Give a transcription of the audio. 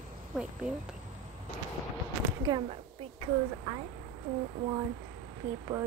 Wait, be right back. Okay, I'm back because I don't want people.